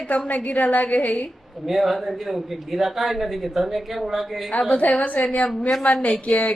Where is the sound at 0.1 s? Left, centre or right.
Left.